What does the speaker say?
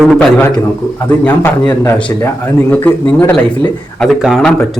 ഒന്ന് പതിവാക്കി നോക്കൂ. അത് ഞാൻ പറഞ്ഞു തരേണ്ട ആവശ്യമില്ല. അത് നിങ്ങൾക്ക് നിങ്ങളുടെ ലൈഫിൽ അത് കാണാൻ പറ്റും.